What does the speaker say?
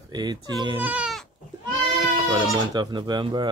18 for the month of November.